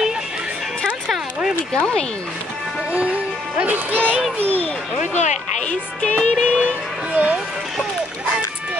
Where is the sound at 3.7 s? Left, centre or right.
Right.